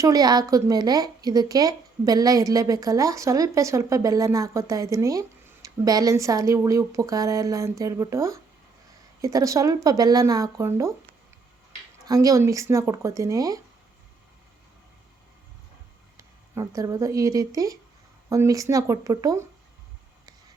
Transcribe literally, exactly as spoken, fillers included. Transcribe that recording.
ಹುಳಿ ಹಾಕಿದ್ಮೇಲೆ ಇದಕ್ಕೆ ಬೆಲ್ಲ ಇರಲೇಬೇಕಲ್ಲ, ಸ್ವಲ್ಪ ಸ್ವಲ್ಪ ಬೆಲ್ಲನ ಹಾಕೋತಾ ಇದ್ದೀನಿ. ಬ್ಯಾಲೆನ್ಸ್ ಆಗಲಿ ಹುಳಿ ಉಪ್ಪು ಖಾರ ಎಲ್ಲ ಅಂತೇಳ್ಬಿಟ್ಟು ಈ ಥರ ಸ್ವಲ್ಪ ಬೆಲ್ಲನ ಹಾಕ್ಕೊಂಡು ಹಾಗೆ ಒಂದು ಮಿಕ್ಸ್ನ ಕೊಟ್ಕೋತೀನಿ. ನೋಡ್ತಾ ಇರ್ಬೋದು, ಈ ರೀತಿ ಒಂದು ಮಿಕ್ಸ್ನ ಕೊಟ್ಬಿಟ್ಟು.